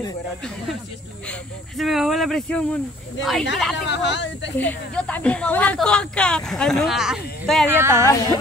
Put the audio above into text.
Se me bajó la presión, mono. Ay, espérate, yo también no Una coca. Ah, no. Estoy a dieta, ¿verdad?